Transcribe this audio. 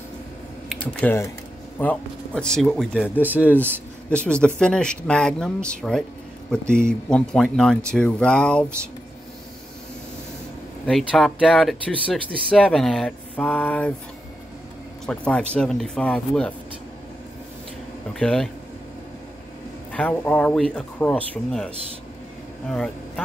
Okay, well, let's see what we did. This was the finished Magnums, right, with the 1.92 valves. They topped out at 267 at 5, looks like 575 lift. Okay. How are we across from this? All right.